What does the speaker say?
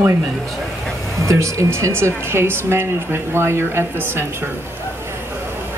Employment. There's intensive case management while you're at the center.